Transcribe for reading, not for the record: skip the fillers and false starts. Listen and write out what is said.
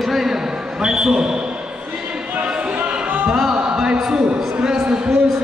Бойцов. Балл бойцу с красным поясом.